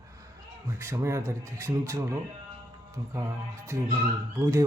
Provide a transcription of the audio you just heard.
మరి క్షమయాదరితే క్షమించడంలో ఒక స్త్రీ మరియు భూదేవి.